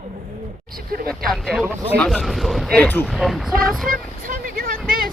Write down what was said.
10km밖에 안 돼요. 30km. 대충. 섬이긴 한데.